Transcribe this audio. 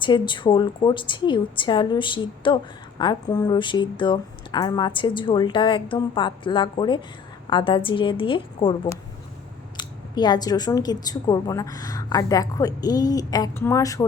মাছের ঝোল করছি, উচ্ছে আলু সিদ্ধ আর কুমড়ো সিদ্ধ। আর মাছের ঝোলটাও একদম পাতলা করে আদা জিরে দিয়ে করব। পেঁয়াজ রসুন কিচ্ছু করব না। আর দেখো এই এক মাস।